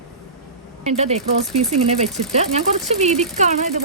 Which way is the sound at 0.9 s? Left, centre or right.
Centre.